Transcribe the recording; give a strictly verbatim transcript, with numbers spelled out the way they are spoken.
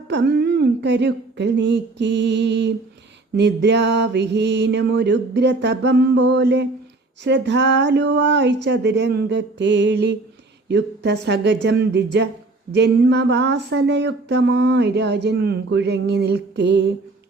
കരുക്കൾ നീക്കി. നിദ്രാവിഹീനമൊരുഗ്രതപം പോലെ ശ്രദ്ധാലുവായി ചതുരംഗ കേളി യുക്തസഹജം ദ്വിജ ജന്മവാസനയുക്തമായി രാജൻ കുഴങ്ങി നിൽക്കേ.